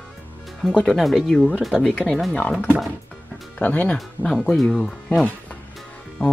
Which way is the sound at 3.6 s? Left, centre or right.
Centre.